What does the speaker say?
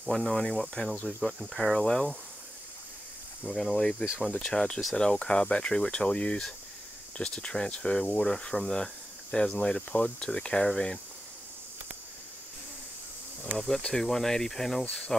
190 watt panels we've got in parallel. We're going to leave this one to charge just that old car battery, which I'll use just to transfer water from the 1,000 litre pod to the caravan. I've got two 180 panels.